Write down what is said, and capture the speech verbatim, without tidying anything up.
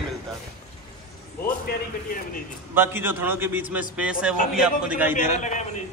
मिलता। बहुत प्यारी कटी है मनीष जी। बाकी जो थड़ों के बीच में स्पेस है वो भी आपको दिखाई दे रहा है।